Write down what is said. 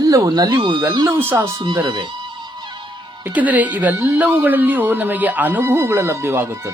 ನಲಿವು ಇವೆಲ್ಲವೂ ಸಹ ಸುಂದರವೇ. ಏಕೆಂದರೆ ಇವೆಲ್ಲವುಗಳಲ್ಲಿಯೂ ನಮಗೆ ಅನುಭವಗಳು ಲಭ್ಯವಾಗುತ್ತದೆ.